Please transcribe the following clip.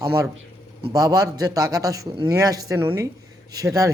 আমার বাবার যে টাকাটা নিয়ে আসছেন উনি, সেটার।